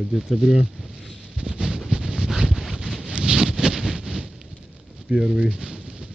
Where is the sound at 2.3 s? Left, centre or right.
Centre.